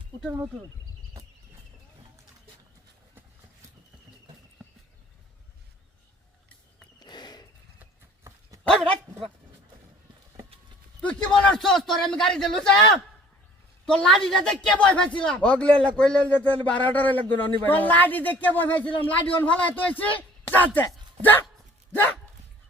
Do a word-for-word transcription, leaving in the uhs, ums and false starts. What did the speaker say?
উঠুন উঠুন। ওই বেটা, তুই কি বলার চস? তোর আমি গাড়ি দিলু যা, তোর লাঠিটা দেখে ভয় পাইছিলাম। অগলে লা কইলে যে তাহলে বারোটা লাগতো না নি। তোর লাঠি দেখে ভয় পাইছিলাম, লাঠি অন ফালাই তো এসে যা যা যা।